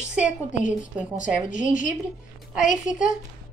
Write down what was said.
Seco, tem gente que põe conserva de gengibre, aí fica.